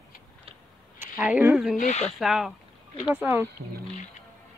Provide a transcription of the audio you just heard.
Ah, hizo zingine iko sawa. Iko sawa.